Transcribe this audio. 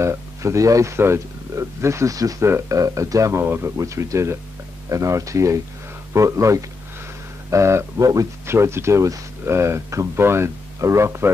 For the A side, this is just a demo of it, which we did in RTE. But like, what we tried to do was combine a rock.